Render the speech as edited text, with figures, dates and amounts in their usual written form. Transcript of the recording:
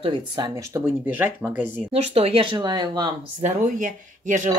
Готовить сами, чтобы не бежать в магазин. Ну что, я желаю вам здоровья, я желаю